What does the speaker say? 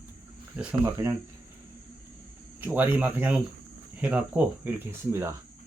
그래서 막 그냥 쪼가리 막 그냥 해갖고 이렇게 했습니다.